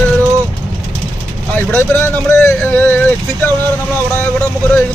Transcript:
ഒരു ഇവിടെ പിന്നെ നമ്മൾ എക്സിറ്റ് ആവണ നമ്മൾ അവിടെ ഇവിടെ നമുക്കൊരു.